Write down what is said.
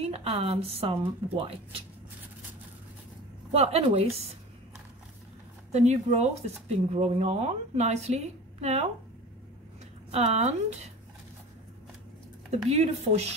And some white. Well, anyways, the new growth has been growing on nicely now, and the beautiful